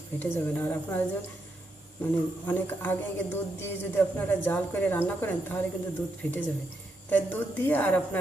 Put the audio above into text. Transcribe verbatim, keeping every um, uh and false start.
ফেটে যাবে না। আর আপনারা যে মানে অনেক আগে আগে দুধ দিয়ে যদি আপনারা জাল করে রান্না করেন তাহলে কিন্তু দুধ ফেটে যাবে। তাই দুধ দিয়ে আর আপনার।